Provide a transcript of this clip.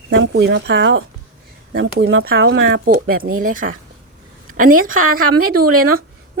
นำขุยมะพร้าว นำขุยมะพร้าวมาโปะแบบนี้เลยค่ะ อันนี้พาทำให้ดูเลยเนาะ